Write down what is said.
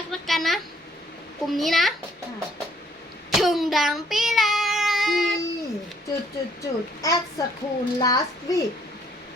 ละกันนะ กลุ่มนี้นะ ค่ะ ชึงดังปีแล He จุดจุดจุด at school last week.